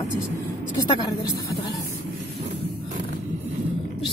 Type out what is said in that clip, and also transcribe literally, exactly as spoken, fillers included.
Es que esta carretera está fatal.